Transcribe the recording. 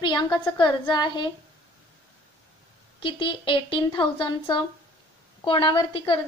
प्रियांकाचं कर्ज आहे किती? 18,000चं. कोणावरती कर्ज?